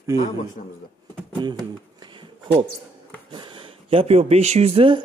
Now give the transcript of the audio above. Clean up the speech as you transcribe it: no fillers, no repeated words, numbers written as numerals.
Hamma mashinamizda. Xo'p. Gap yo'q, 500 ni.